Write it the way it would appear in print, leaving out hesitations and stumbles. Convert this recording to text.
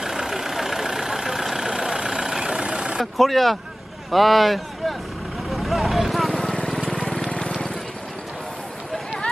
Korea. Bye.